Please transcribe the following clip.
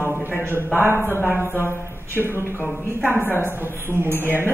Także bardzo, bardzo cieplutko witam. Zaraz podsumujemy.